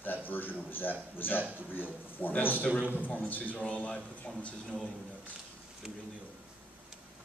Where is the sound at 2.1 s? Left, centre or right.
Left.